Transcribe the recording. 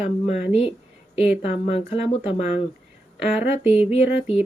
kammāni, etammaṅgalamuttamaṃ. Āratī viratī